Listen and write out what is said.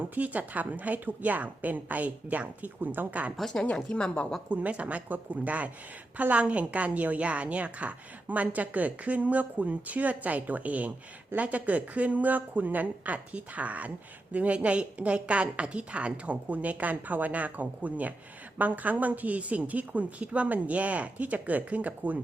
ที่จะทำให้ทุกอย่างเป็นไปอย่างที่คุณต้องการ เพราะฉะนั้นอย่างที่มัมบอกว่าคุณไม่สามารถควบคุมได้ พลังแห่งการเยียวยาเนี่ยค่ะ มันจะเกิดขึ้นเมื่อคุณเชื่อใจตัวเอง และจะเกิดขึ้นเมื่อคุณนั้นอธิษฐาน หรือในการอธิษฐานของคุณในการภาวนาของคุณเนี่ย บางครั้งบางทีสิ่งที่คุณคิดว่ามันแย่ที่จะเกิดขึ้นกับคุณ